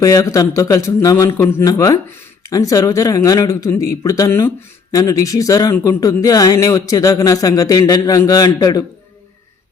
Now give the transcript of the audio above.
పోయాక తనతో కలిసి ఉందామనుకుంటున్నావా అని సరోజ రంగాని అడుగుతుంది. ఇప్పుడు తను నన్ను రిషి సార్ అనుకుంటుంది, ఆయనే వచ్చేదాకా నా సంగతి ఏంటని రంగా అంటాడు.